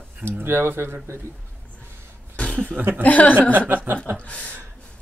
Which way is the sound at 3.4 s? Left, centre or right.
Right.